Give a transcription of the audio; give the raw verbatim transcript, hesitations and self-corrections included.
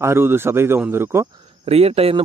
அறுபது சதவீதம் வந்துருக்கும். ரியர் டயர்னு.